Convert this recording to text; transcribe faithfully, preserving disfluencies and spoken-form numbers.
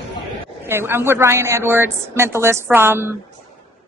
Okay, I'm with Ryan Edwards, mentalist from.